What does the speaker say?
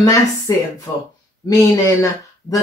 Massive, meaning the